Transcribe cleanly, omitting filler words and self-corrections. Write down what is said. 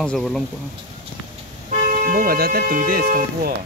Jobor lom ko. Bo ba jate tui de skang pho.